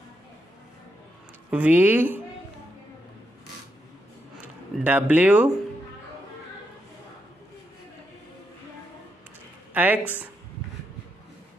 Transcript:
V, W, X.